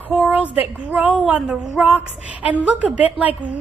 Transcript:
Corals that grow on the rocks and look a bit like